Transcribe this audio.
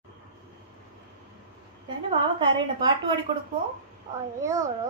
ഞാൻ വാവ കരയണ പാട്ട് പാടി കൊടുക്കൂ. അയ്യോ.